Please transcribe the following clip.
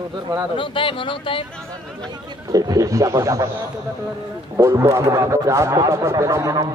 चलिए शाबाश, बॉल को आगे बढ़ाता। 400 पर।